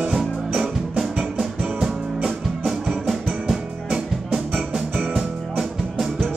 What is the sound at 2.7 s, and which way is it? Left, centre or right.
Music, centre.